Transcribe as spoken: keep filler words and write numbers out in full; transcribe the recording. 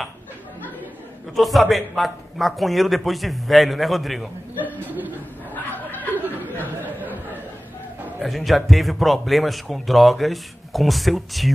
Eu tô sabendo. Ma- maconheiro depois de velho, né, Rodrigo? A gente já teve problemas com drogas com seu tio.